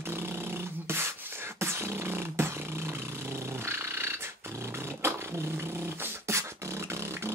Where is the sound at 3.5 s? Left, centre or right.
Right.